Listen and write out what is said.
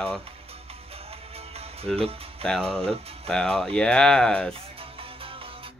Luktel, Luktel, yes.